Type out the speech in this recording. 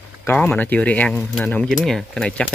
Có mà nó chưa đi ăn nên không dính nha. Cái này chắc.